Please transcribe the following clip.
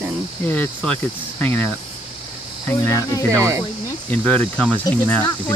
Yeah, it's like it's hanging out. Hanging out, if you know what. Inverted commas hanging out, if you